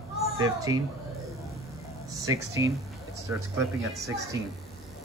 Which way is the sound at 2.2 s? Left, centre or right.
Centre.